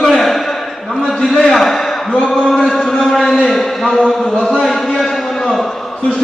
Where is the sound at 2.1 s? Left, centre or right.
Left.